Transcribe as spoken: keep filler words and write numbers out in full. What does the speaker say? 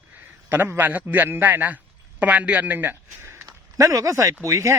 ตอนนั้นประมาณสักเดือนได้นะ ประมาณเดือนหนึ่งเนี่ย น้าหนวดก็ใส่ปุ๋ยแค่